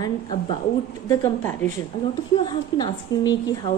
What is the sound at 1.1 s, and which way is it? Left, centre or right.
A woman's voice, centre.